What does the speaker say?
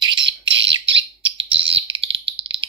(no speech)